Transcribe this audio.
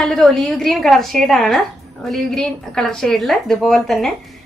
നല്ലൊരു olive green colour ഷെയ്ഡാണ്. Olive green colour ഷെയ്ഡിൽ ഇതുപോലെ തന്നെ.